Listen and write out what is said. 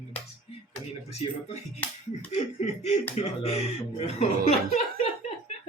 Kanina pa zero to eh. Wala mo siyang Orange.